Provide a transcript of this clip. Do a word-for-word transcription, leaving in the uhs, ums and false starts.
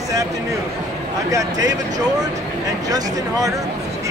This afternoon, I've got David George and Justin Harder, the